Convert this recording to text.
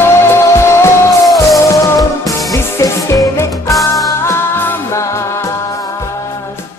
Dices que me amas.